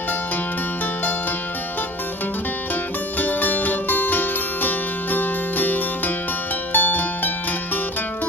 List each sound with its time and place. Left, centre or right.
3.2 s music: left